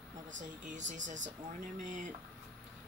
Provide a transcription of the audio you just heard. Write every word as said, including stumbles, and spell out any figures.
Like I said, you can use these as an ornament.